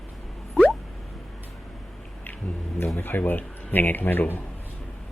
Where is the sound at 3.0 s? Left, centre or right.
Left.